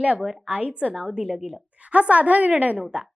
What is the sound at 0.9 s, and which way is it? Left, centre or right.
Speech, centre.